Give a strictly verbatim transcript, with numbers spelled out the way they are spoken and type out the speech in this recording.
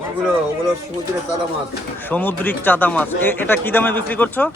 ওগুলো ওগুলো সমুদ্রের চাঁদা মাছ। সামুদ্রিক চাঁদা মাছ। এ- এটা কি দামে বিক্রি করছো?